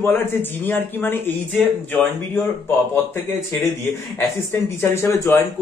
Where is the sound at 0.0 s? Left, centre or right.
Left.